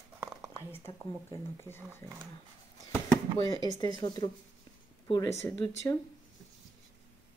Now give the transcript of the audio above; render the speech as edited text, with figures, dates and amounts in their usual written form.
Ahí está, como que no quiso hacer. Bueno, este es otro Pure Seduction.